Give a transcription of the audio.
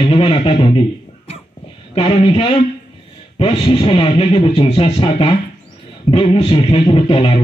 Hing wana ta tong di. Karon hing khe, posu somaj le khe bo chung sa sahka, brouh mnusu khlai khe bo tola rao.